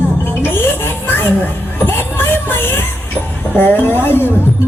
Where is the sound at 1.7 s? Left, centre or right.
Left.